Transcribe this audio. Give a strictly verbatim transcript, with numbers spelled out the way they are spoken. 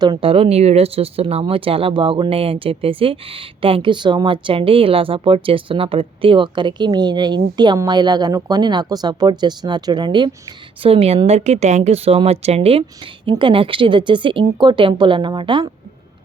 చెప్తుంటారు, నీ వీడియోస్ చూస్తున్నాము, చాలా బాగున్నాయి అని చెప్పేసి. Thank you so much అండి. ఇలా సపోర్ట్ చేస్తున్న ప్రతి ఒక్కరికి, మీ ఇంటి అమ్మాయిలాగా అనుకొని నాకు సపోర్ట్ చేస్తున్నారు చూడండి. సో మీ అందరికీ thank you so much అండి. ఇంకా నెక్స్ట్ ఇది వచ్చేసి ఇంకో టెంపుల్ అన్నమాట.